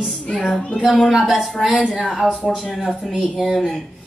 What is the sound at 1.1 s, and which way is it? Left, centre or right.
Speech, centre.